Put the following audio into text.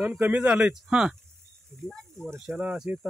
तण कमी झालंयच. वर्षाला असे.